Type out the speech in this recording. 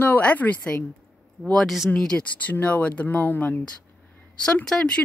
Know everything what is needed to know at the moment. Sometimes you